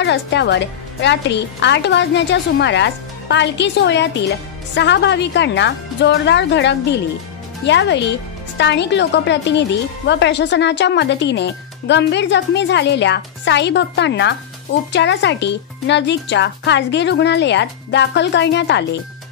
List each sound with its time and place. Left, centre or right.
0.0 s speech: left